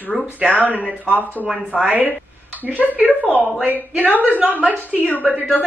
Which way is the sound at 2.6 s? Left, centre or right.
Right.